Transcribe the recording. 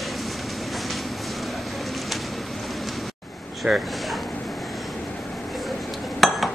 Sure.